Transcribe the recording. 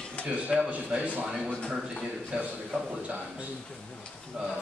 To establish a baseline, it wouldn't hurt to get it tested a couple of times.